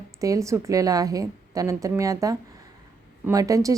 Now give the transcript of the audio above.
तेल सुटलेलं आहे. त्यानंतर मी आता मटनचे.